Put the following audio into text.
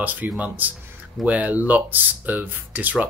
Last few months, where lots of disruption.